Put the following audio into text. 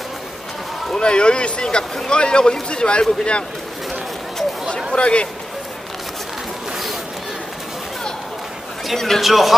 오늘 여유 있으니까 큰 거 하려고 힘쓰지 말고 그냥 심플하게. 팀 루초.